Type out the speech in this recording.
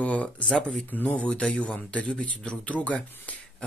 Заповедь новую даю вам, да любите друг друга.